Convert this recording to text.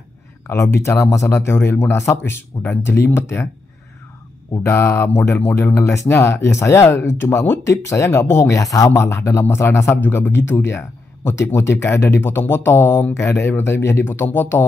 Kalau bicara masalah teori ilmu nasab, udah jelimet ya. Udah model-model ngelesnya, ya saya cuma ngutip, saya nggak bohong ya, sama lah dalam masalah nasab juga begitu dia. Ngutip-ngutip kaidah dipotong-potong, kaidah Ibnu Taimiyah dipotong-potong.